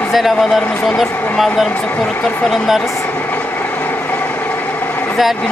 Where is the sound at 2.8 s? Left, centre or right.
Left.